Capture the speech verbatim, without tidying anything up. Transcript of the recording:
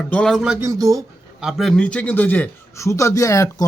ডলারগুলো কিন্তু আপনার নিচে কিন্তু এই যে সুতা দিয়ে অ্যাড করা।